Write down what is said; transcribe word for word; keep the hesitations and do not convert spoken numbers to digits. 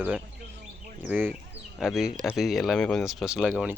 இது அது அது எல்லாமே கொஞ்சம் ஸ்பெஷலாக கவனிக்க.